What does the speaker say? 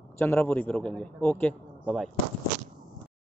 चंद्रापुरी पे रुकेंगे। Okay, bye bye.